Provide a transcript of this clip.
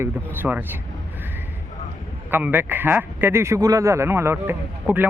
एकदम स्वराज कमबॅक. हा, त्या दिवशी गुलाल झाला ना मला वाटतं कुठल्या.